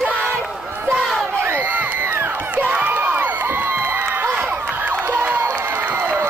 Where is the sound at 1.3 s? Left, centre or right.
Right.